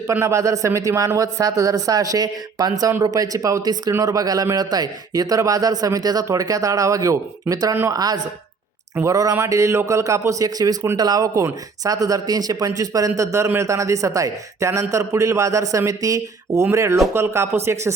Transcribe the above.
उत्पन्न बाजार समिती मानवत 7655 रुपयाची पावती स्क्रीनवर बघायला मिळत आहे. इतर बाजार समितीचा थोडक्यात आढावा घेऊ. मित्रांनो, आज वरोरा माडेली लोकल कापूस 120 क्विंटल आवक होऊन 7325पर्यंत दर मिळताना दिसत आहे. त्यानंतर पुढील बाजार समिती उमरेड लोकल कापूस 100.